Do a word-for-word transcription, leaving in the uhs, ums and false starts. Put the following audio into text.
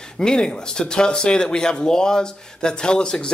Meaningless to t- say that we have laws that tell us exactly.